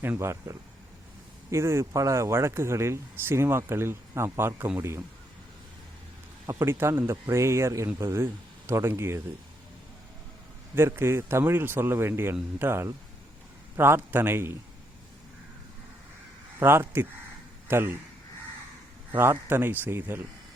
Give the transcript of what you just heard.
என்பார்கள். இது பல வழக்குகளில், சினிமாக்களில் நாம் பார்க்க முடியும். அப்படித்தான் இந்த பிரேயர் என்பது தொடங்கியது. இதற்கு தமிழில் சொல்ல வேண்டிய என்றால் பிரார்த்தனை, பிரார்த்தித்தல், பிரார்த்தனை செய்தல்.